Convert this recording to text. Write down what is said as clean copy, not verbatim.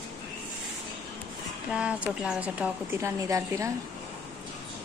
पुरा चोट लागेको छ टाउकोतिर, निधारतिर।